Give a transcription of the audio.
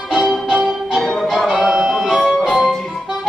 Лево-право надо тоже посветить.